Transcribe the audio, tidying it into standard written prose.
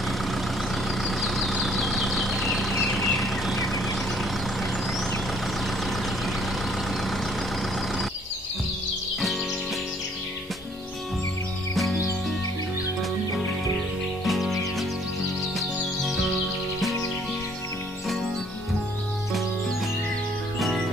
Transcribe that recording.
(no speech)